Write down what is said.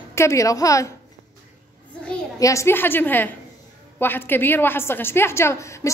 كبيرة، وهاي؟ صغيرة. يعني ايش بيها حجمها؟ واحد كبير واحد صغير، ايش بيها احجام؟ مش.